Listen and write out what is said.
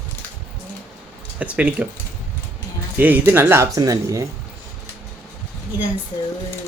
வச்சு பண்ணிக்கோ. ஏய், இது நல்ல ஆப்ஷன் தாண்டி. இதான்.